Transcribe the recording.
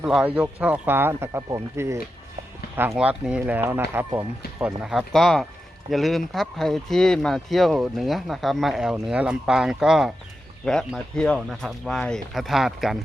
ร้อยยกช่อฟ้านะครับ ผมที่ทางวัดนี้แล้วนะครับ ผมคนนะครับ ก็อย่าลืมครับใครที่มาเที่ยวเหนือนะครับ มาแอวเหนือลำปางก็ แวะมาเที่ยวนะครับไหว้พระธาตุกัน